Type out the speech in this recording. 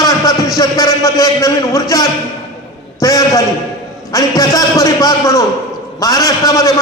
महाराष्ट्रातील शेतकऱ्यांमध्ये एक नवीन ऊर्जा तयार झाली आणि त्याचाच परिपाक म्हणून महाराष्ट्रामध्ये.